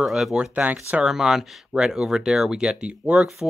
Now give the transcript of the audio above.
Of Orthanc Saruman right over there. We get the Orc